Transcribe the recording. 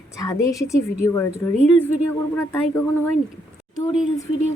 ছাদে এসেছি ভিডিও করার জন্য। রিলস ভিডিও করবো না তাই কখনো হয়নি তো রিলস ভিডিও।